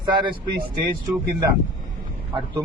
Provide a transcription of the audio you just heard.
SRSP stage 2 కింద అటు.